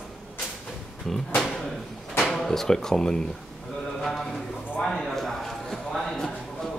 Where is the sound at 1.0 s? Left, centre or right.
Centre.